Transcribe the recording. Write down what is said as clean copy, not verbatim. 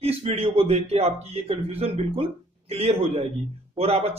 इस वीडियो को देख के आपकी ये कंफ्यूजन बिल्कुल क्लियर हो जाएगी और आप।